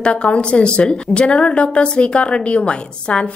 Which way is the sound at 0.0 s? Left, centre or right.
Left.